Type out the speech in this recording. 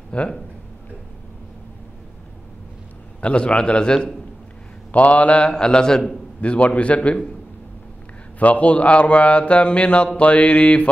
Huh? Allah subhanahu wa ta'ala says, Qala, Allah said, this is what we said to him. فَخُذْ أَرْبَعَةً مِنَ الطَّيْرِ.